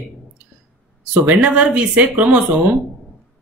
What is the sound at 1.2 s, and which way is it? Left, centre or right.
Speech, right.